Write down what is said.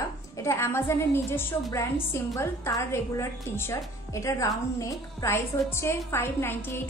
এটা অ্যামাজনের নিজস্ব ব্র্যান্ড সিম্বল, তার regular T shirt. এটা round neck, price হচ্ছে 598।